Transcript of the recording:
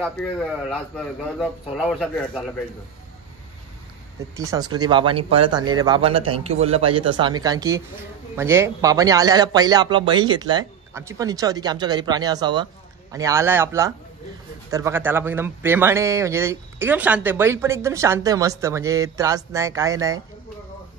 आपली लास्ट जवळजवळ 16 वर्षात चालला पाहिजे. तर ती संस्कृती बाबांनी परत आणलेली आहे. बाबांना thank you बोललं पाहिजे तसं आम्ही, कारण की म्हणजे बाबांनी आल्या आल्या पहिले आपला बैल घेतलाय. आमची पण इच्छा होती की आमच्या घरी प्राणी असावं आणि आलाय आपला. तर बघा, त्याला पण एकदम प्रेमाने, म्हणजे एकदम शांत आहे बैल पण, एकदम शांत आहे, मस्त, म्हणजे त्रास नाही, काय नाही.